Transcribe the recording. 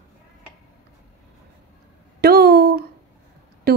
2. 2.